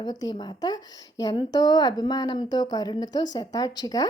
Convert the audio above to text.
పార్వతీమాత ఎంతో అభిమానంతో కరుణతో శతాక్షిగా.